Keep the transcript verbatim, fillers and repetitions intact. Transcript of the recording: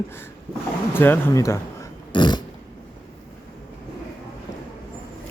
제안합니다.